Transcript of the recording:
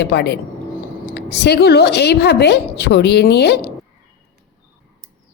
পারেন। সেগুলো এইভাবে ছড়িয়ে নিয়ে।